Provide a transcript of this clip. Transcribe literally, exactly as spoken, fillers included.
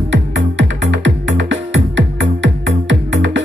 (no speech)